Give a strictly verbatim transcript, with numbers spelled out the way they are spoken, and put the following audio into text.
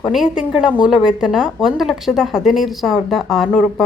ಕೊನೆಯ ತಿಂಗಳ ಮೂಲ ವೇತನ ಒಂದು ಲಕ್ಷದ ಹದಿನೈದು ಸಾವಿರದ ಆರುನೂರು ರೂಪಾಯಿ.